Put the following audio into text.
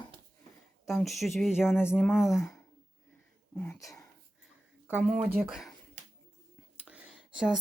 Там чуть-чуть відео не знімала. От. Комодик. Сейчас.